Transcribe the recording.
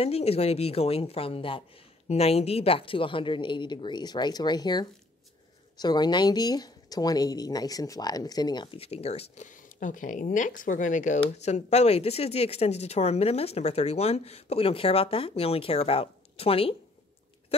Extending is going to be going from that 90 back to 180 degrees, right? So right here, so we're going 90 to 180, nice and flat. I'm extending out these fingers. Okay, next we're going to go, so by the way, this is the extended digitorum minimus, number 31, but we don't care about that. We only care about 20,